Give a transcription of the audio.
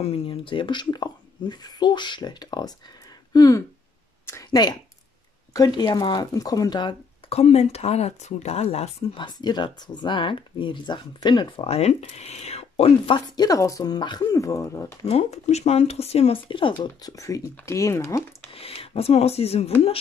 Kombinieren. Sähe bestimmt auch nicht so schlecht aus. Naja, könnt ihr ja mal einen Kommentar dazu da lassen, was ihr dazu sagt, wie ihr die Sachen findet vor allem. Und was ihr daraus so machen würdet. Ne? Würde mich mal interessieren, was ihr da so für Ideen habt. Was man aus diesem wunderschönen